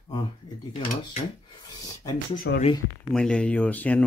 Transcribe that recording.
यतिकै होस् है। I'm so sorry, मैले यो सानो।